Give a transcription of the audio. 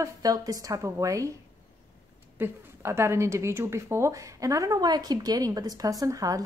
Felt this type of way about an individual before, and I don't know why I keep getting, but this person hardly